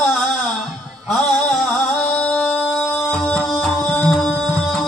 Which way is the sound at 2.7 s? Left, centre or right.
Centre.